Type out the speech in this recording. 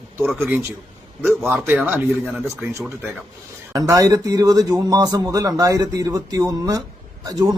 തുറക്കുകയും ചെയ്തു. ഇത് വാർത്തയാണ്, അല്ലെങ്കിൽ ഞാൻ എന്റെ സ്ക്രീൻഷോട്ട് ഇട്ടേക്കാം. 2020 ജൂൺ മാസം മുതൽ 2021 ജൂൺ.